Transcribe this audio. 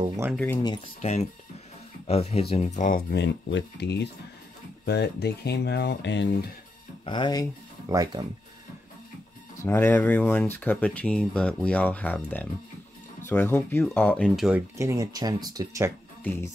Wondering the extent of his involvement with these, but they came out and I like them. It's not everyone's cup of tea, but we all have them. So I hope you all enjoyed getting a chance to check these.